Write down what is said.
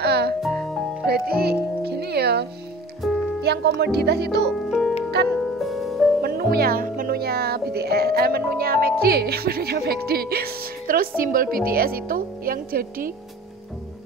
Berarti gini ya. Yang komoditas itu kan menunya BTS, menunya McD, menunya McD. Terus simbol BTS itu yang jadi.